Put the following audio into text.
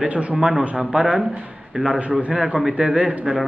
Derechos Humanos amparan en la resolución del Comité de la.